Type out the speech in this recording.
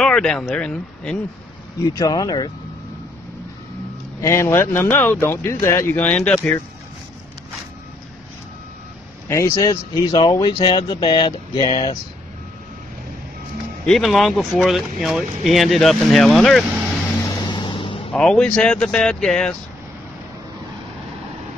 Are down there in Utah on Earth, and letting them know, don't do that, you're going to end up here. And he says he's always had the bad gas, even long before, you know, he ended up in hell on earth. Always had the bad gas.